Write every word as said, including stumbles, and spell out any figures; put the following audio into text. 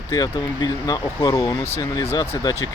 Автомобіль на охорону, сигналізація, датчик.